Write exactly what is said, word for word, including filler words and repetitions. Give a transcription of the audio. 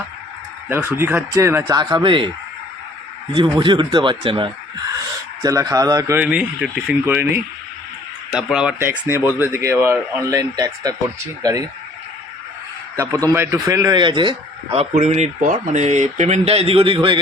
দেখো সুজি খাচ্ছে না চা খাবে, কিছু বুঝে উঠতে পারছে না। চলো খাওয়া দাওয়া করে নিই, একটু টিফিন করে নিই, তারপর আবার ট্যাক্স নিয়ে বসবে। এদিকে আবার অনলাইন ট্যাক্সটা করছি গাড়ির। তারপর তোমরা একটু ফেল্ড হয়ে গেছে, আবার কুড়ি মিনিট পর মানে পেমেন্টটা এদিক ওদিক হয়ে গেছে।